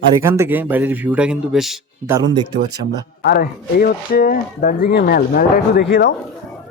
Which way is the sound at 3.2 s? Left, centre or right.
Left.